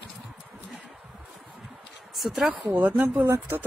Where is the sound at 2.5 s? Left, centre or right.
Right.